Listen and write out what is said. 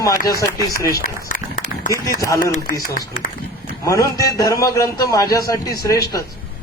माझ्यासाठी श्रेष्ठच. ही ती झालर होती संस्कृती. म्हणून ते धर्मग्रंथ माझ्यासाठी श्रेष्ठच.